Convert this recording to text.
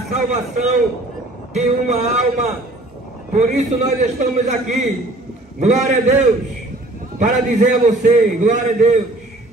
Salvação de uma alma. Por isso nós estamos aqui. Glória a Deus. Para dizer a você, glória a Deus.